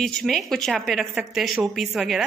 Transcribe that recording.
बीच में कुछ यहाँ पे रख सकते हैं शो पीस वगैरह।